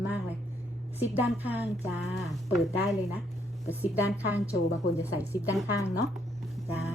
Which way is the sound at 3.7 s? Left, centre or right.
Centre.